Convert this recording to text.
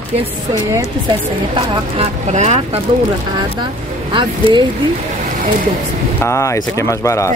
Aqui é 7,60, a prata, a dourada, a verde é 12. Ah, esse aqui é mais barato.